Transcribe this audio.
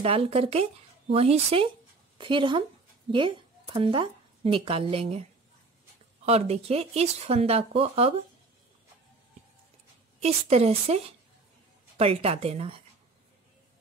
डाल करके वहीं से फिर हम ये फंदा निकाल लेंगे। और देखिए इस फंदा को अब इस तरह से पलटा देना है।